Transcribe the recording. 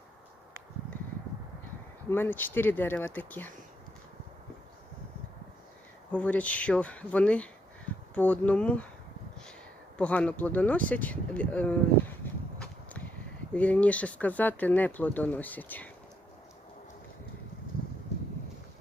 У мене 4 дерева такі. Говорять, що вони по одному погано плодоносять, вірніше сказати, не плодоносять.